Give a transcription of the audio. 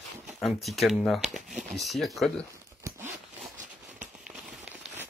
Un petit cadenas ici à code.